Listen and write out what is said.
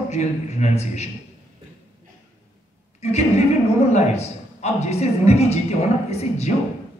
Real renunciation. You can live your normal lives. आप जैसे जिंदगी जीते हो ना, ऐसे जियो।